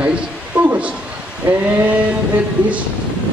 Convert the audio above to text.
Thijs Bogers. En het is.